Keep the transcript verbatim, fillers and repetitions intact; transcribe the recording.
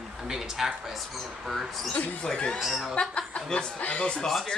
I'm being attacked by a swarm of birds. It seems like it's I don't know. Are those, are those thoughts?